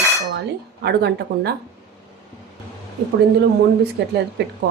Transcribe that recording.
చేసుకోవాలి అడుగంటకుండా. ఇప్పుడు ఇందులో మూన్ బిస్కెట్లు అయితే పెట్టుకోవాలి.